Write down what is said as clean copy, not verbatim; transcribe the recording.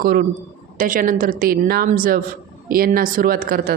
करून त्याच्यानंतर ते नामजप यांना सुरुवात करतात.